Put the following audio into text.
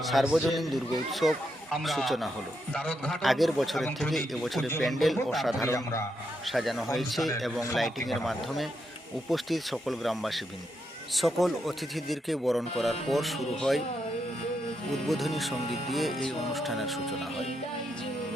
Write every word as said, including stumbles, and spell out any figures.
সার্বজনীন দুর্গা উৎসব সূচনা হলো। আগের বছরের থেকে এবছরে প্যান্ডেল অসাধারণ সাজানো হয়েছে এবং লাইটিংয়ের মাধ্যমে উপস্থিত সকল গ্রামবাসীবৃন্দ সকল অতিথিদেরকে বরণ করার পর শুরু হয় উদ্বোধনী সঙ্গীত দিয়ে এই অনুষ্ঠানের সূচনা হয়।